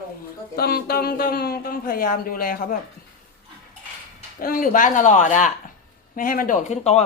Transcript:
ต้องพยายามดูแลเขาแบบ ก็ต้องอยู่บ้านตลอดอะ ไม่ให้มันโดดขึ้นโต๊ะ